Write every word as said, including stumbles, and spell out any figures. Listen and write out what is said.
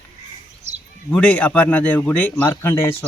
గుడి అపర్ణాదేవి గుడి, మార్కండేయ.